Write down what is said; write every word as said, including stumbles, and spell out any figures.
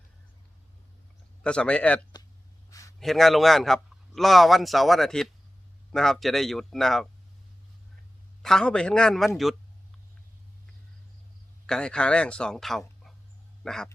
แต่สมัยแอด เฮ็ดงานโรงงานครับรอวันเสาร์วันอาทิตย์ นะครับ จะได้หยุดนะครับ ถ้าเข้าไปเฮ็ดงานวันหยุด ก็ได้ค่าแรงสองเท่า นะครับ